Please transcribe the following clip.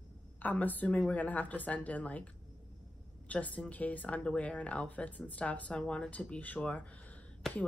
I'm assuming we're gonna have to send in like just in case underwear and outfits and stuff, so I wanted to be sure he